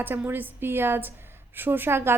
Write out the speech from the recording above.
কাঁচামরিচ, পেঁয়াজ, শসা।